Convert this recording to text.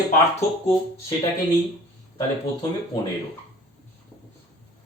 পার্থক্য সেটাকে নিই, তাহলে প্রথমে 15।